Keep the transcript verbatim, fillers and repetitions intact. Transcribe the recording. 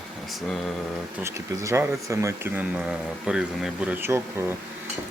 С- е, Трошки піджариться, ми кинемо е, порізаний бурячок. е,